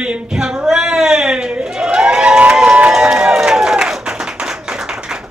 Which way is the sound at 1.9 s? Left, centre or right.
Centre.